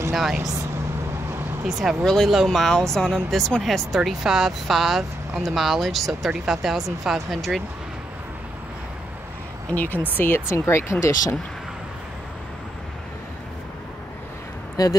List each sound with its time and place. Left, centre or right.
0.1 s speech: centre
1.7 s speech: centre
9.7 s speech: left
14.8 s speech: left